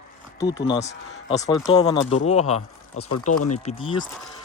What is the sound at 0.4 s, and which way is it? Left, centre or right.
Speech, centre.